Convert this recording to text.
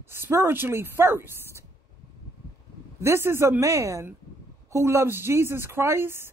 Spiritually first. This is a man who loves Jesus Christ.